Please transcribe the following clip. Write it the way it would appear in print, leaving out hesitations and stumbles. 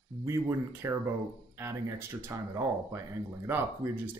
We wouldn't care about adding extra time at all by angling it up. We'd just